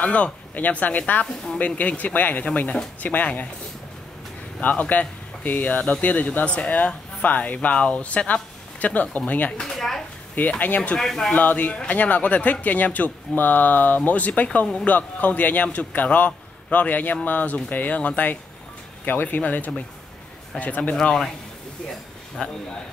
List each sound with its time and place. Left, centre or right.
0.0 s speech: left
4.6 s speech: left
9.8 s speech: centre
10.4 s speech: left
11.0 s speech: centre
11.3 s speech: left
20.9 s speech: centre
22.4 s a man's voice: left